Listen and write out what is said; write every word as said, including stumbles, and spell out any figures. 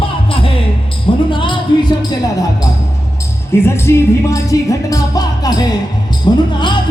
पाक आहे, म्हणून आज विषमतेला धाक आहे. की जशी भीमाची घटना पाक आहे, म्हणून आज.